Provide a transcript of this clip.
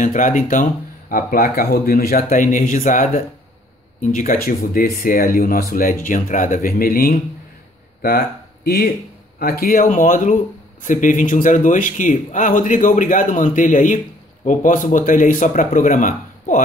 Entrada, então, a placa Arduino já está energizada. Indicativo desse é ali o nosso LED de entrada vermelhinho, tá? E aqui é o módulo CP2102 que, ah, Rodrigo, é obrigado a manter ele aí? Ou posso botar ele aí só para programar?